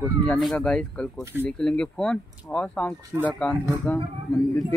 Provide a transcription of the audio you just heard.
Coaching जाने का guys, कल कोचिंग लेके लेंगे फ़ोन और शाम को सुंदरकांड होगा मंदिर पे।